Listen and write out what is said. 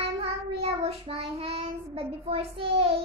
I'm hungry, I wash my hands, but before I say.